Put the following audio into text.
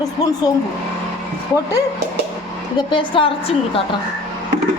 Spoon சோம்பு போட்டு இதை பேஸ்ட்டாக அரைச்சி உங்களுக்கு காட்டுறேன்.